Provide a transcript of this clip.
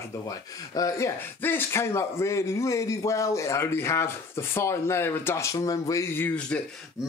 Of the way. Yeah, this came up really, really well. It only had the fine layer of dust from when we used it.